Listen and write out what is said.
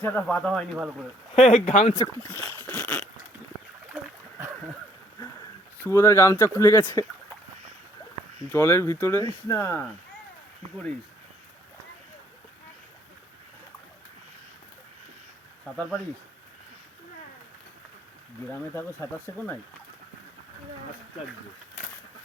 সেটা বাঁধা হয়নি ভালো করে। গামছা, শুভদার গামছা খুলে গেছে জলের ভিতরে। কৃষ্ণা, কি করিস? সাঁতার পারিস? গ্রামে থাকো, সাঁতার শেখো নাই? আশ্চর্য।